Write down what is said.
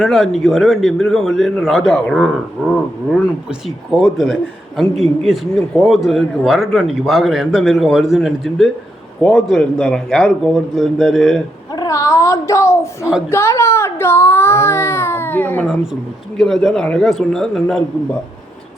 என்னடா இன்னைக்கு வர வேண்டிய மிருகம் வரலன்னு ராஜா பசி கோவத்தில் அங்கேயும் இங்கேயும் சிங்கம் கோவத்தில் இருக்குது, வரட்டும் அன்றைக்கி பார்க்குறேன் எந்த மிருகம் வருதுன்னு நினச்சிட்டு கோவத்தில் இருந்தாராம். யார் கோவத்தில் இருந்தார்? ராஜா, சிங்கராஜா. அப்படி நம்ம நாம சொல்லுவோம். சிங்கராஜான்னு அழகாக சொன்னால் நல்லா இருக்கும்பா.